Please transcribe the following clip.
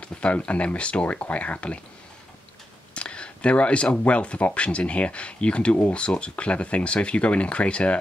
To the phone and then restore it quite happily. There is a wealth of options in here. You can do all sorts of clever things. So if you go in and create a,